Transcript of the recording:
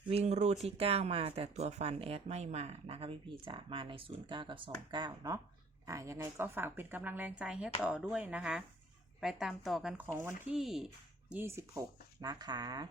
วิ่งรูดที่ 9 มาแต่ตัวฟันแอดไม่มานะคะพี่ๆจะมาใน 09 กับ 29 เนาะยังไงก็ฝากเป็นกำลังแรงใจให้ต่อด้วยนะคะ ไปตามต่อกันของวันที่ 26 นะคะ